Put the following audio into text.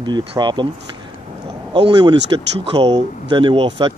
Be a problem. Only when it gets too cold, then it will affect.